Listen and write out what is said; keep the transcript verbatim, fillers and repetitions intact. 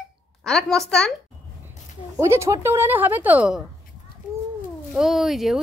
আর এক মস্তান, ওই যে ছোট্ট উড়ানে হবে তো, ওই যে।